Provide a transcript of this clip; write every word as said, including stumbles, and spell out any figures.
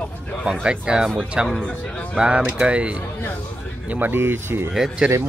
Khoảng cách một trăm ba mươi cây, nhưng mà đi chỉ hết chưa đến.